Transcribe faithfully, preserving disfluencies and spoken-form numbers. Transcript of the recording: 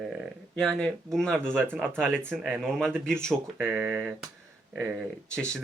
Yani bunlar da zaten ataletin e, normalde birçok e, e, çeşidi.